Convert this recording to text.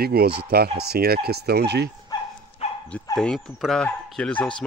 Perigoso, tá? Assim é questão de tempo para que eles vão se